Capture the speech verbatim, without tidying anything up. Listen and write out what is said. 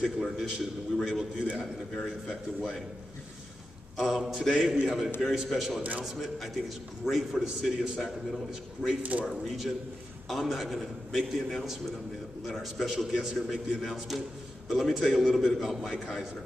Particular initiative, and we were able to do that in a very effective way. Um, today, we have a very special announcement. I think it's great for the city of Sacramento. It's great for our region. I'm not gonna make the announcement. I'm gonna let our special guest here make the announcement. But let me tell you a little bit about Mike Keiser.